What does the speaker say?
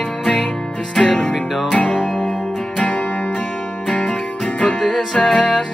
Me is telling me don't put this house.